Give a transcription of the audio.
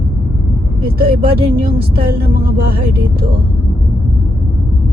Ito, iba din yung style ng mga bahay dito, oh.